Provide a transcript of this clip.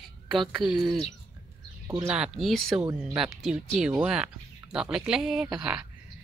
ก็คือ กุหลาบยี่สุนแบบจิ๋วๆอ่ะ ดอกเล็กๆอะค่ะ